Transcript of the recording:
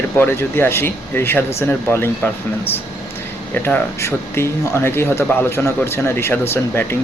এরপরে যদি আসি রিশাদ হোসেনের বোলিং পারফরমেন্স, এটা সত্যি অনেকেই হয়তো বা আলোচনা করছে না। রিশাদ হোসেন ব্যাটিং।